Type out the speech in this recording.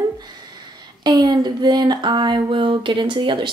And then I will get into the other